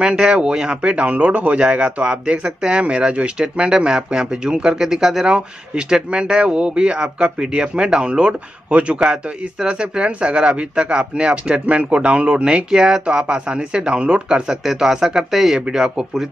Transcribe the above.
है वो यहाँ पे डाउनलोड हो जाएगा। तो आप देख सकते हैं मेरा जो स्टेटमेंट है, मैं आपको यहाँ पे जूम करके दिखा दे रहा हूँ, स्टेटमेंट है वो भी आपका PDF में डाउनलोड हो चुका है। तो इस तरह से फ्रेंड्स अगर अभी तक आपने स्टेटमेंट को डाउनलोड नहीं किया है तो आप आसानी से डाउनलोड कर सकते हैं। तो आशा करते हैं ये वीडियो आपको पूरी